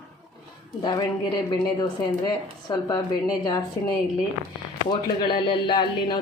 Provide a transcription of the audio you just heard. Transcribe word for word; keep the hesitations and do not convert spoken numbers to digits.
ದಾವಣಗೆರೆ ಬೆಣ್ಣೆ ದೋಸೆ ಅಂದರೆ ಸ್ವಲ್ಪ ಬೆಣ್ಣೆ ಜಾಸ್ತಿನೇ ಇರಲಿ. ಹೋಟ್ಲುಗಳಲ್ಲೆಲ್ಲ ಅಲ್ಲಿ ನಾವು.